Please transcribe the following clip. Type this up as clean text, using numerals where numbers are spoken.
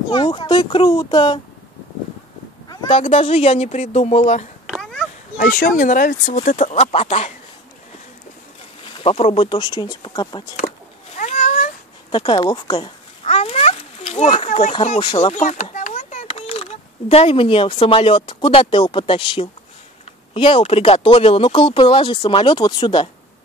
Ух ты, круто! Так даже я не придумала. А еще мне нравится вот эта лопата. Попробуй тоже что-нибудь покопать. Такая ловкая. Ох, какая хорошая лопата. Дай мне самолет. Куда ты его потащил? Я его приготовила. Ну-ка, положи самолет вот сюда.